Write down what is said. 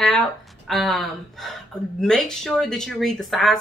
Out. Make sure that you read the size.